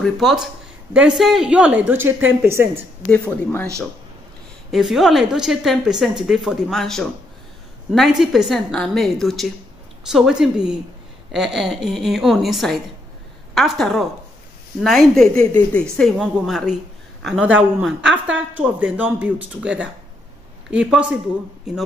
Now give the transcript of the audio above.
Report dem say Yul Edochie 10% dey for the mansion. If Yul Edochie 10% dey for the mansion, 90% na May Edochie. So wetin be im own inside? After all, na im dey say e wan go marry another woman after two of dem don build together. E possible? E no.